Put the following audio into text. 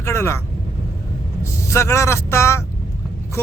कडेला सगळा रस्ता.